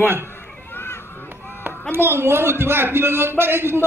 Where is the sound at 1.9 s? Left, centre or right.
Right.